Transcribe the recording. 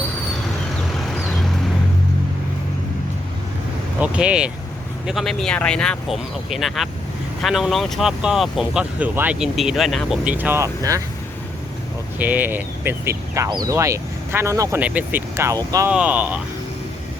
โอเค นี่ก็ไม่มีอะไรนะครับผมโอเคนะครับ ถ้าน้องๆชอบก็ผมก็ถือว่ายินดีด้วยนะครับผมที่ชอบนะ โอเค เป็นศิษย์เก่าด้วย ถ้าน้องๆคนไหนเป็นศิษย์เก่าก็